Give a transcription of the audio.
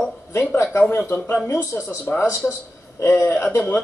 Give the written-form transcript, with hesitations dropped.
Vem para cá aumentando para 1.000 cestas básicas, a demanda.